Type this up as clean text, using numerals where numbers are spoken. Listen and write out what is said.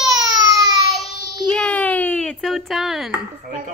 Yay! It's all done.